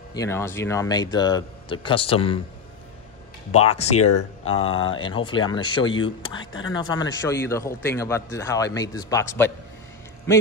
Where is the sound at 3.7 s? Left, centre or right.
Left.